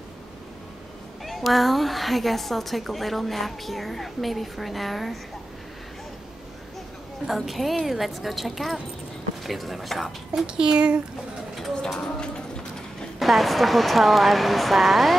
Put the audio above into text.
Well, I guess I'll take a little nap here, maybe for an hour. Okay, let's go check out. Thank you. That's the hotel I was at.